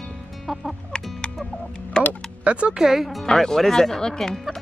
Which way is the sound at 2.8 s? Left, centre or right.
Centre.